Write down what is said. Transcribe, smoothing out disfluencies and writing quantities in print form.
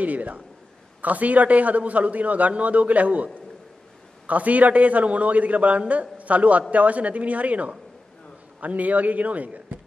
වෙලා. කසී රටේ හදපු සලු තියෙනවා ගන්නවදෝ කියලා ඇහුවොත් කසී රටේ සලු මොන වගේද කියලා බලන්න සලු අත්‍යවශ්‍ය නැති මිනිහ හරි එනවා. අන්න ඒ වගේ කියනවා මේක.